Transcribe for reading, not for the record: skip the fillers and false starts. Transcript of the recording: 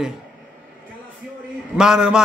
Mano, mano.